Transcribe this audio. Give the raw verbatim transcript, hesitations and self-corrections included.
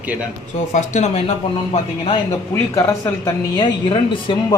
Okay, done. So first நம்ம என்ன பண்ணணும்னு பார்த்தீங்கன்னா, இந்த புளி கரைசல் தண்ணியை இரண்டு செம்பு.